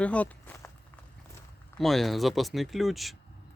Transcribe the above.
Агрегат має запасний ключ.